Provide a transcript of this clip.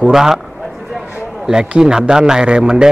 Kuuraha, laakiin haddaan nahay reer Mandheera.